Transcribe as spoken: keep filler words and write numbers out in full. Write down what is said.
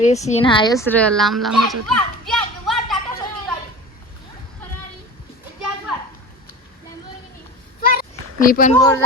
Scene आहेच र, लांब लांबच होता. मी पण बोर.